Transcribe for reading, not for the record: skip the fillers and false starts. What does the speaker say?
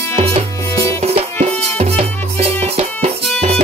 (no speech)